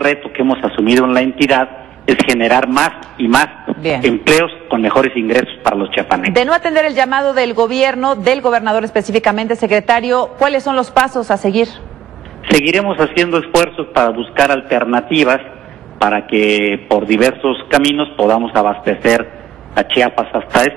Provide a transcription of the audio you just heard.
Reto que hemos asumido en la entidad es generar más y más empleos con mejores ingresos para los chiapanecos. De no atender el llamado del gobierno, del gobernador específicamente, secretario, ¿cuáles son los pasos a seguir? Seguiremos haciendo esfuerzos para buscar alternativas para que por diversos caminos podamos abastecer a Chiapas hasta este.